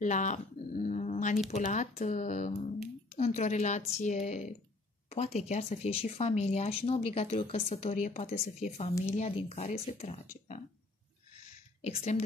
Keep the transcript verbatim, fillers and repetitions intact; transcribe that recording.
L-a manipulat într-o relație, poate chiar să fie și familia și nu obligatoriu căsătorie, poate să fie familia din care se trage. Da? Extrem de